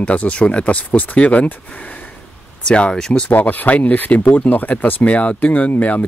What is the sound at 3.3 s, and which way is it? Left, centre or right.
Speech, left.